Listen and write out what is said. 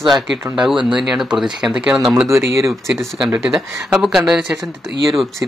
ആക്കിയിട്ടുണ്ടാകും എന്ന് തന്നെയാണ് പ്രതീക്ഷിക്കുന്നത്. എന്തൊക്കെയാണ് നമ്മളിതുവരെ ഈ ഒരു വെബ് സീരീസ് കണ്ടിട്ടില്ല. അപ്പോൾ കണ്ടതിന് ശേഷം ഈ ഒരു വെബ്